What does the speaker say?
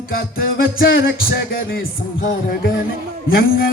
കാത്ത് വെച്ച രക്ഷകനെ സംഹാരകനെ ഞങ്ങൾ.